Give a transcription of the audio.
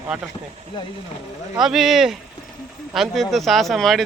Water snake. Abhi, ಅಂತಿಂತೂ ಸಾಹಸ ಮಾಡಿ.